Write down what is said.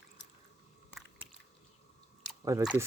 Olha, vai ter.